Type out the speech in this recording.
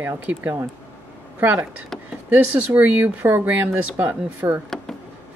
I'll keep going. Product. This is where you program this button for.